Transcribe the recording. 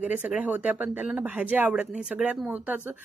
वगैरे सगळ्या होत्या, पण त्याला ना भाज्या आवडत नाही. सगळ्यात मोठाच.